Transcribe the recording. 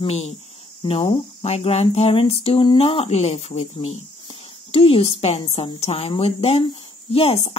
Me. No, my grandparents do not live with me. Do you spend some time with them? Yes,